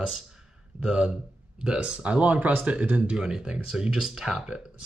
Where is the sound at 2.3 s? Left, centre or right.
Right.